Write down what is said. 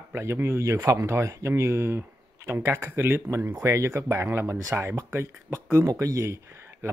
Là giống như dự phòng thôi, giống như trong các cái clip mình khoe với các bạn là mình xài bất cứ một cái gì là.